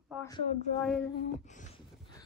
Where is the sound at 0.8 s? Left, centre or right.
Centre.